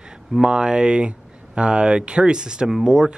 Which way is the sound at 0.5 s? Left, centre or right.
Right.